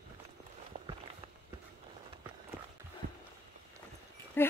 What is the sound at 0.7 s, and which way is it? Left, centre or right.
Walk, right.